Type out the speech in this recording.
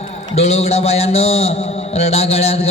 डोळं उघडा बायानो, रडा गळ्यात.